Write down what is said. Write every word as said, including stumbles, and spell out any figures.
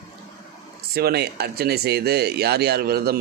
சிவனை அர்ச்சனை செய்து யார் யார் விரதம்.